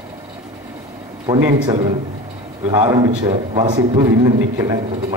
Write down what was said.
பொன்னியின் செல்வன் ஆரம்பித்த வாசிப்பு இன்னும் நிற்கலைங்கிறது.